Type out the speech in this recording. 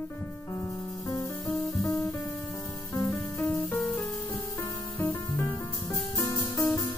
(no speech)